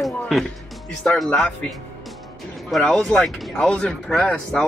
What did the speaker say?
He started laughing. But I was like, I was impressed. I